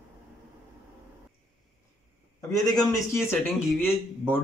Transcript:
अब ये देखें हमने इसकी ये सेटिंग की हुई है। बॉडी।